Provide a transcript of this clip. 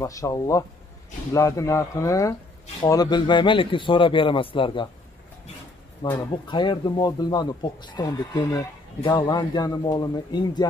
Mashalloh. Bularni narxini holi bilmayman, lekin so'rab beraman sizlarga. Mana bu qayerda mol bilmadim, Pokistonnikimi, Gollandiyani molimi, Indiya.